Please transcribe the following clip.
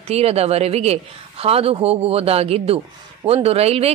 ತೀರದವರೆಗೆ ಹಾದು ಹೋಗುವುದಾಗಿದ್ದು, ಒಂದು ರೈಲ್ವೆ.